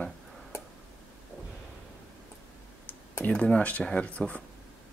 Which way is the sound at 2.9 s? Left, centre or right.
Left.